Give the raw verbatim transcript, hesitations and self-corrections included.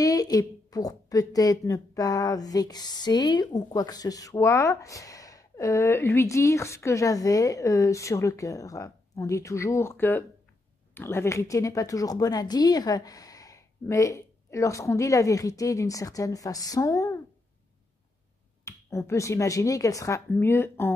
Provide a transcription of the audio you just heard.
Et pour peut-être ne pas vexer ou quoi que ce soit, euh, lui dire ce que j'avais euh, sur le cœur. On dit toujours que la vérité n'est pas toujours bonne à dire, mais lorsqu'on dit la vérité d'une certaine façon, on peut s'imaginer qu'elle sera mieux